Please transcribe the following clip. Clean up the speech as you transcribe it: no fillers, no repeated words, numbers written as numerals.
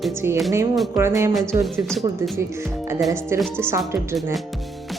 என்னையும் ஒரு குழந்தைய மதிச்சு ஒரு சிப்ஸ் கொடுத்துச்சு. அதை ரசித்து ரசித்து சாப்பிட்டுட்டு இருந்தேன்.